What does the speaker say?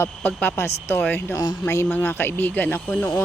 Pagpapastor, no? May mga kaibigan ako noon.